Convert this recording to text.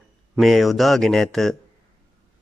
මෙය යොදාගෙන ඇත.